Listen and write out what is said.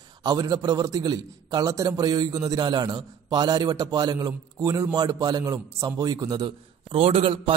അവരുടെ പ്രവൃത്തികളിൽ കള്ളത്തരം പ്രയോഗിക്കുന്നതിനാലാണ് പാലാരിവട്ട പാലങ്ങളും കൂനുൾമാട് പാലങ്ങളും സംഭവിക്കുന്നത്. റോഡുകൾ.